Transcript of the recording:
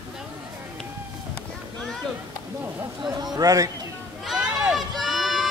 Ready.